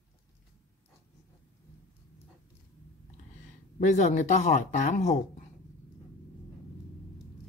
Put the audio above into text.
Bây giờ người ta hỏi 8 hộp.